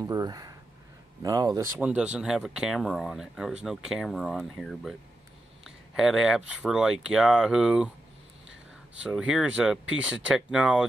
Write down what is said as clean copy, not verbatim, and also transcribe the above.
No, this one doesn't have a camera on it. There was no camera on here, but had apps for like Yahoo. So here's a piece of technology.